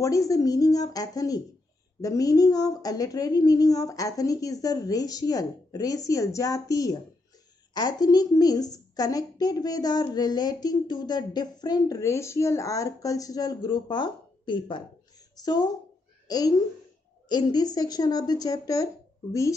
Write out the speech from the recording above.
What is the meaning of ethnic? The meaning of a literary meaning of ethnic is the racial, jatiya. Ethnic means connected with or relating to the different racial or cultural group of people. So in this section of the chapter, we